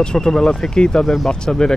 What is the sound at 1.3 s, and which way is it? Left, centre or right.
Speech, centre.